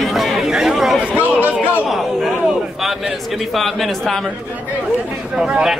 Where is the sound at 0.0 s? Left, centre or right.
Centre.